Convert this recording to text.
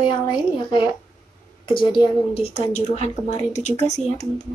Yang lain ya kayak kejadian yang di Kanjuruhan kemarin itu juga sih ya teman-teman.